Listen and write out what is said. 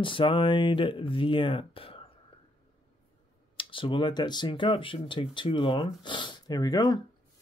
Inside the app. So we'll let that sync up. Shouldn't take too long. There we go.